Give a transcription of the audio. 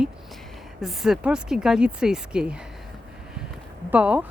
Z Polski Galicyjskiej, bo